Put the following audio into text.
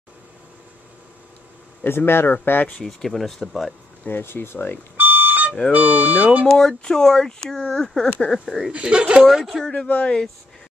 As a matter of fact, she's given us the butt. And she's like, oh, no more torture. It's a torture device.